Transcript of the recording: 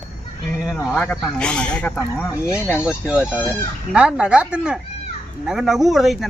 ಏನು ಅಳಾಕತ್ತಾನೋ ನಗಾಕತ್ತಾನೋ? ಏನ್ ಹಂಗ ಗೊತ್ತಿವತ್ತದ. ನಾನ್ ನಗಾತನ, ನಗು ಬರ್ತೈತಿ.